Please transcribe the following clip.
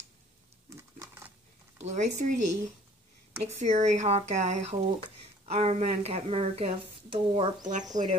Blu-ray 3D, Nick Fury, Hawkeye, Hulk, Iron Man, Captain America, Thor, Black Widow.